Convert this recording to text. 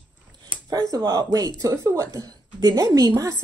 First of all, wait, so if it was, did that mean my